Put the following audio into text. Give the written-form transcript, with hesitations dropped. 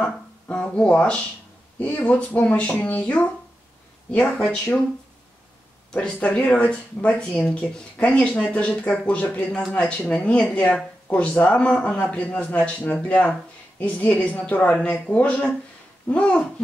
Гуашь. И вот с помощью нее я хочу пореставрировать ботинки. Конечно, эта жидкая кожа предназначена не для кожзама, она предназначена для изделий из натуральной кожи. Но